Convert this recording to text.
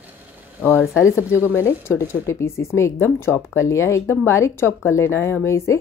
और सारी सब्जियों को मैंने छोटे छोटे पीसेस में एकदम चॉप कर लिया है, एकदम बारीक चॉप कर लेना है हमें इसे।